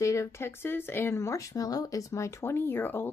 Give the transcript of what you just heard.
State of Texas, and Marshmallow is my 20-year-old.